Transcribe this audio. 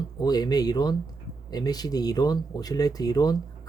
OMA 이론, MACD 이론, oscillator 이론,